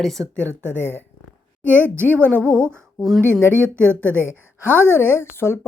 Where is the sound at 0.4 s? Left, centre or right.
Left.